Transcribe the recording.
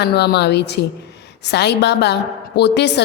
માનવામાં આવે છે. સાંઈબાબા પોતે.